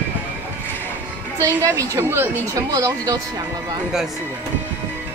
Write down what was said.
这应该比你全部的东西都强了吧？应该是的。